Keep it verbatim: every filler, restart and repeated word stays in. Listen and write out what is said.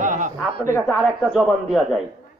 আপনাদের কাছে আর একটা জবান দেওয়া যায়।